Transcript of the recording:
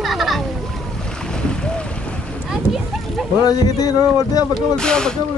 Hola, chiquitín, no, voltea para acá, voltea para acá.